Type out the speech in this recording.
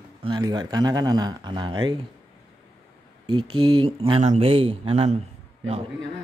Nek liwat kana kan anak-anak kae. Iki nganan bae, nganan. No.